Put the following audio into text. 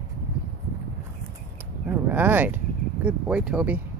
All right. Good boy, Toby.